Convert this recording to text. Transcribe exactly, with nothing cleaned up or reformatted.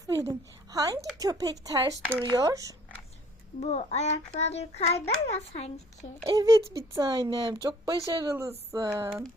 Aferin. Hangi köpek ters duruyor? Bu ayaklar yukarıda ya sanki. Evet bir tanem. Çok başarılısın.